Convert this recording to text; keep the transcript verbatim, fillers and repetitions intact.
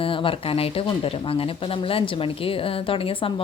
വറുക്കാനായിട്ട് കൊണ്ടുവരും. അങ്ങനെ ഇപ്പോൾ നമ്മൾ അഞ്ച് മണിക്ക് തുടങ്ങിയ സംഭവം.